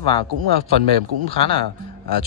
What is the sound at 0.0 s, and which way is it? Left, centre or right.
Speech, centre.